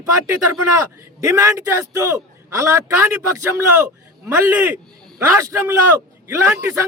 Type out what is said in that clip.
Party తరఫున demand చేస్తూ, అలా కాని పక్షంలో మళ్ళీ రాష్ట్రంలో ఇలాంటి.